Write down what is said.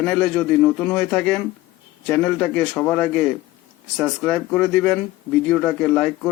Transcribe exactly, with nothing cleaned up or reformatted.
চ্যানেলে যদি নতুন হয়ে থাকেন, চ্যানেলটাকে সবার আগে সাবস্ক্রাইব করে দিবেন, ভিডিওটাকে লাইক।